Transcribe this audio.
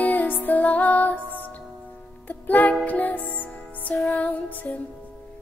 Is the last, the blackness surrounds him.